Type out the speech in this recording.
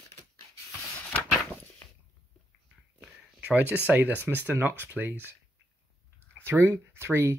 Try to say this, Mr. Knox, please. Through 3.